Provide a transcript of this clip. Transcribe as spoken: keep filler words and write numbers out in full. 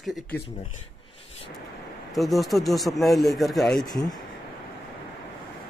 इक्कीस मिनट। तो दोस्तों जो सपना लेकर के आई थी।